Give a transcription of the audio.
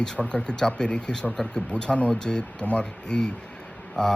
সরকারকে চাপে রেখে সরকারকে বোঝানো যে তোমার এই